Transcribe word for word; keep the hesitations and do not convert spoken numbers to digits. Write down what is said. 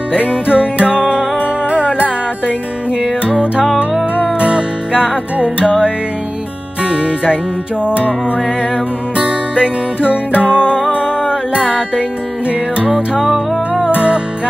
Tình thương đó là tình hiểu thấu, cả cuộc đời chỉ dành cho em. Tình thương đó là tình hiểu thấu.